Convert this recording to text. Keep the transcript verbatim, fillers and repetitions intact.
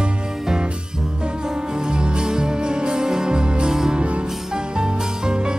(no speech)